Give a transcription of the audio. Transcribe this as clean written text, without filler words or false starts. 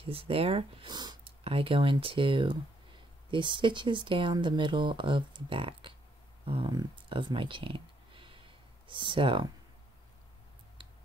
There, I go into the stitches down the middle of the back of my chain. So.